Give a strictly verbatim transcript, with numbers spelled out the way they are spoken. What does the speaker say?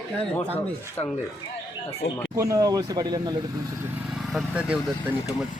मोठं चांगले असे. कोण अ, वळसे पाटील यांना लढत देऊ शकेल? फक्त देवदत्त निकमच.